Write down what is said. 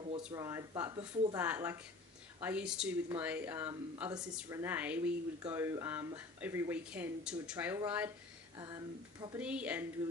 Horse ride. But before that, like I used to with my other sister Renee, we would go every weekend to a trail ride property, and we